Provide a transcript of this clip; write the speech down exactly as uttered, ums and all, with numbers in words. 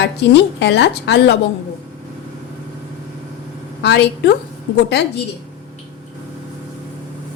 দারচিনি, এলাচ আর লবঙ্গ, আর একটু গোটা জিরে।